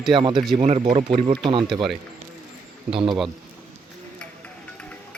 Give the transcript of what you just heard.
আমাদের জীবনের বড় পরিবর্তন আনতে পারে। ধন্যবাদ।